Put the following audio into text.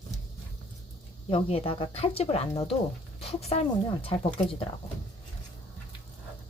여기에다가 칼집을 안 넣어도 푹 삶으면 잘 벗겨지더라고.